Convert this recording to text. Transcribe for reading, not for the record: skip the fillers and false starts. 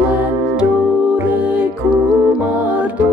Splendore cum.